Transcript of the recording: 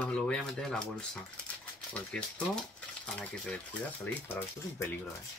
Lo voy a meter en la bolsa, porque esto, a la que te descuidas, sale disparado. Esto es un peligro, ¿eh?